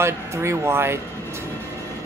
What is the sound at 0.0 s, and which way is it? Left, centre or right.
Speech, right.